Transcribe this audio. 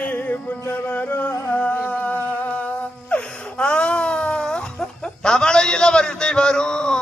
முன்னவரோ. தவளையில வரிசை வரும்.